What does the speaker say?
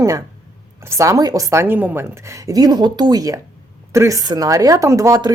В самий останній момент. Він готує три сценарія, там два-три.